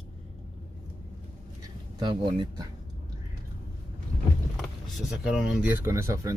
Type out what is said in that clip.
Está bonita. Se sacaron un 10 con esa ofrenda.